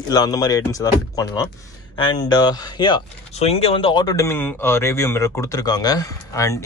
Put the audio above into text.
இல்லை அந்த மாதிரி ஐட்டம்ஸ் ஏதாவது ஃபிட் பண்ணலாம். And yeah, so இங்கே வந்து auto dimming rearview mirror கொடுத்துருக்காங்க. அண்ட்